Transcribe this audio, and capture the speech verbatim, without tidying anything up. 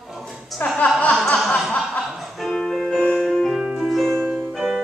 Okay.